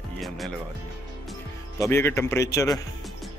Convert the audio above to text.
ये हमने लगा दिया। तो अभी अगर टेम्परेचर।